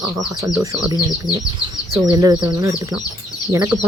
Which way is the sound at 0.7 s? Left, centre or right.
Centre.